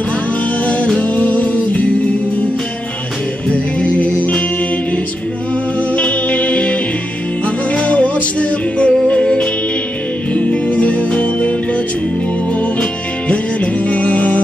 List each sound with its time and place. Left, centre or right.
1.0 s music: left
3.4 s music: left
5.9 s music: left
10.3 s music: left
13.3 s music: left